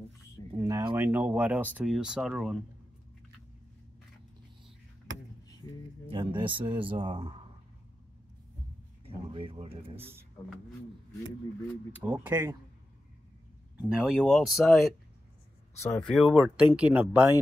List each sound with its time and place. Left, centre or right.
0.6 s speech: centre
6.0 s speech: right
9.0 s speech: right
9.9 s speech: centre
11.9 s speech: centre
13.9 s speech: centre
15.8 s speech: centre
16.1 s speech: centre